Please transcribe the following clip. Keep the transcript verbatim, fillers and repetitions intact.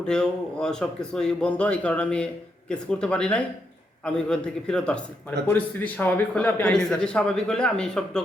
উঠেও সব কিছুই বন্ধ, এই কারণে আমি কেস করতে পারি নাই, আমি ওখান থেকে ফেরত আসছি। মানে পরিস্থিতি স্বাভাবিক হলে আপনি আইনে পরিস্থিতি স্বাভাবিক হলে আমি সব।